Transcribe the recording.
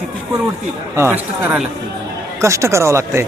शेती परवडते. कष्ट करायला लागते. कष्ट करावं लागतंय.